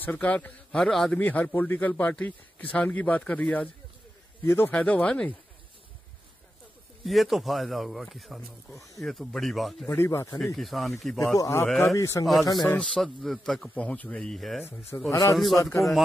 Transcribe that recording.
सरकार, हर आदमी, हर political party किसान की बात कर रही है आज, ये तो फायदा हुआ नहीं? ये तो फायदा हुआ किसानों को, ये तो बड़ी बात है, बड़ी बात है नहीं? किसान की बात जो है आपका भी संगठन है, संसद तक पहुंच गई है और हर आदमी बात कर रहा है।